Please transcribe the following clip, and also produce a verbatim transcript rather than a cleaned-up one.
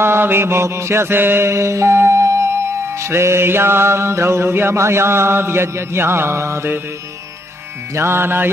विमोक्ष्यसे। श्रेयान् द्रव्यमयाद् यज्ञात् ज्ञानय।